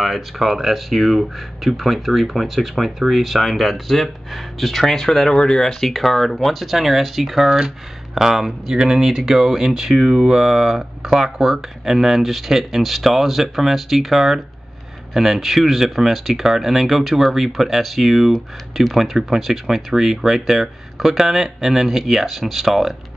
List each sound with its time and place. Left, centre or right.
0.0 s speech: centre
5.3 s speech: centre
5.7 s speech: centre